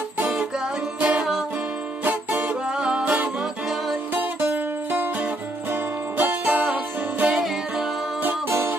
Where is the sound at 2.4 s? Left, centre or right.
Centre.